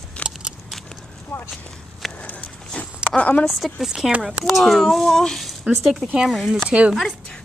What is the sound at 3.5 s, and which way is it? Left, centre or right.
A child's voice, centre.